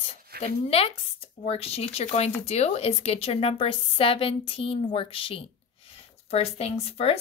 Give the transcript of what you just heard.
The next worksheet you're going to do is get your number 17 worksheet. First things first,